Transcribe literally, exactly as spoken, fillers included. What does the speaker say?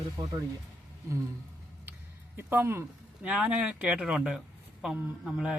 ഒരു ഫോട്ടോ അടിക്കുക. ഉം. ഇപ്പം ഞാൻ കേട്ടിട്ടുണ്ട്, ഇപ്പം നമ്മളെ.